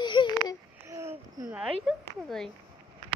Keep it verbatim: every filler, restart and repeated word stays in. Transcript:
Nice.